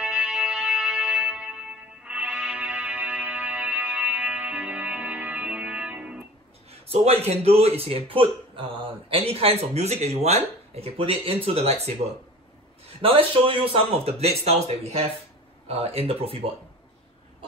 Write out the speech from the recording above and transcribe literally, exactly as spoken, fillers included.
So what you can do is you can put uh, any kinds of music that you want, and you can put it into the lightsaber. Now let's show you some of the blade styles that we have uh, in the Proffieboard.